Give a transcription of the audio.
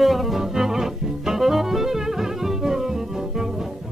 (no speech)